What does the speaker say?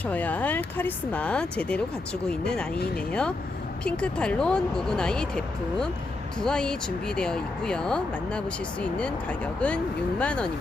줘야 할 카리스마 제대로 갖추고 있는 아이네요. 핑크탈론 묵은 아이 대품 두 아이 준비되어 있고요. 만나보실 수 있는 가격은 6만원입니다.